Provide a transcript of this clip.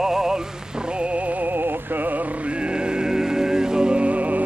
Altro che ridere.